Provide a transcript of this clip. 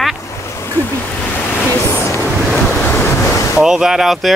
That could be this. All that out there.